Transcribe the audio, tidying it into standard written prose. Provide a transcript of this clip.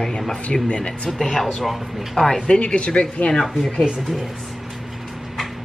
I am a few minutes. What the hell's wrong with me? All right, then you get your big pan out for your quesadillas.